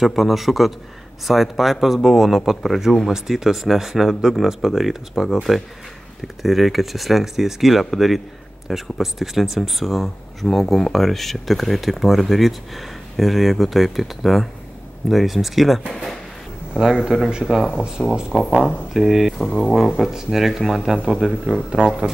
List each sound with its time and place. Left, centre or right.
0.0 s speech: centre
16.8 s speech: centre
17.3 s speech: centre
18.0 s speech: centre
19.3 s speech: centre
20.0 s speech: centre
22.0 s speech: centre